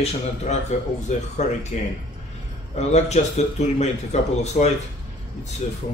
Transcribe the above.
And track of the hurricane. I'd like just to remind a couple of slides. It's from